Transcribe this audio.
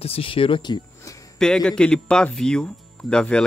Esse cheiro aqui. Pega aquele pavio da vela.